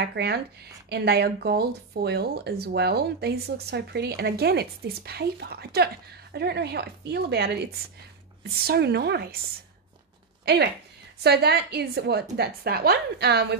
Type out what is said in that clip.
Background, and they are gold foil as well. These look so pretty, and again, it's this paper. I don't know how I feel about it. It's so nice. Anyway, so that's that one. We've